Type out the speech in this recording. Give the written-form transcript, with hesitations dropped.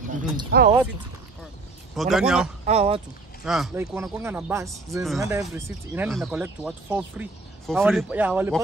Hawa watu Wagani hao? Hawa watu like wanakuanga na bus zenye zinaenda every city, inaenda ina collect watu for free. For free? Yeah, hawalipa.